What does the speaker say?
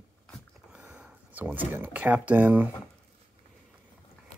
So once again, Captain.